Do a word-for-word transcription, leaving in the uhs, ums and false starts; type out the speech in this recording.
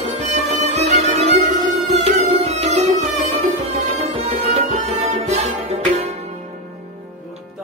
(no speech)